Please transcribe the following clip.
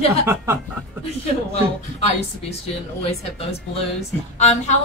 Yeah. Well, I used to be a student, always have those blues. How